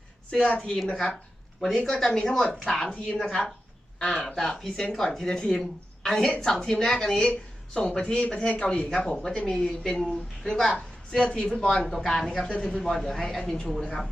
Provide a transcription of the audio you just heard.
เสื้อทีมนะครับ วันนี้ก็จะมีทั้งหมด 3 ทีมนะครับ จะ present ก่อนทีละทีม อันนี้ 2 ทีมแรกอันนี้ส่งไปที่ประเทศเกาหลีครับผมก็จะมีเป็นเรียกว่าเสื้อทีมฟุตบอลตัวกลางนี่ครับเสื้อทีมฟุตบอลเดี๋ยวให้แอดมินชูนะครับ